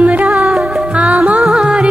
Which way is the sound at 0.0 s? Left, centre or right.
Right.